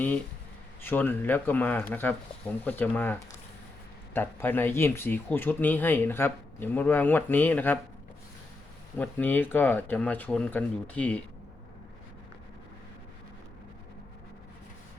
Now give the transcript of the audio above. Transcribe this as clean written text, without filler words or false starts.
นี้ ชนแล้วก็มานะครับ ผมก็จะมา ตัดภายใน24คู่ชุดนี้ให้นะครับอย่างมติว่างวดนี้นะครับ งวดนี้ก็จะมาชนกันอยู่ที่